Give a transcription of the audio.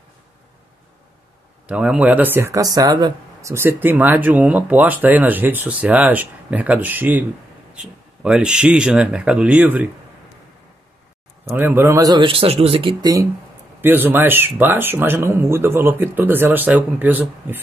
Então é a moeda a ser caçada. Se você tem mais de uma, posta aí nas redes sociais, Mercado X, OLX, né? Mercado Livre. Então lembrando mais uma vez que essas duas aqui têm peso mais baixo, mas não muda o valor, porque todas elas saíram com peso.